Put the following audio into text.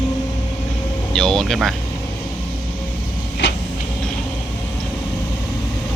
โยนขึ้นมา